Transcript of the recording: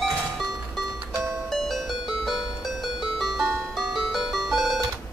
(no speech)